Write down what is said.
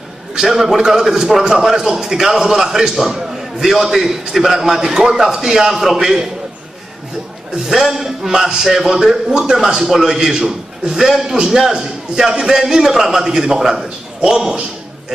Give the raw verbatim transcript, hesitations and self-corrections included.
Ξέρουμε πολύ καλά ότι αυτές οι υπογραφές θα πάνε στο, στην κάλαθο των αχρήστων. Διότι στην πραγματικότητα αυτοί οι άνθρωποι δεν μας σέβονται ούτε μας υπολογίζουν. Δεν τους νοιάζει, γιατί δεν είναι πραγματικοί δημοκράτες. Όμως,